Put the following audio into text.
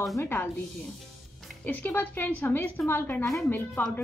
Bowl में डाल दीजिए। इसके बाद फ्रेंड्स हमें इस्तेमाल करना है मिल्क पाउडर।